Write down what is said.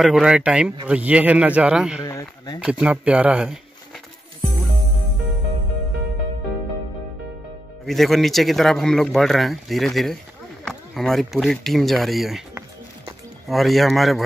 हो रहा है टाइम और ये है नज़ारा, कितना प्यारा है। अभी देखो नीचे की तरफ हम लोग बढ़ रहे हैं धीरे धीरे, हमारी पूरी टीम जा रही है। और ये हमारे।